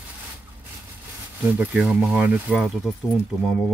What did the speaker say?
Sen takia mä haen nyt vähän tuota tuntumaa. Mä